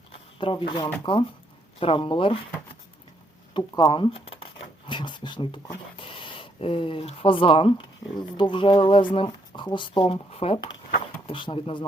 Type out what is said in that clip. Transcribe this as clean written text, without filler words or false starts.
Трав'янка, тремблер, тукан, смішний тукан, фазан з довжелезним хвостом, феп, теж навіть не знаю.